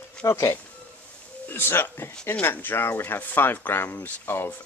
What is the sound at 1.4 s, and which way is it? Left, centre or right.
Speech, left.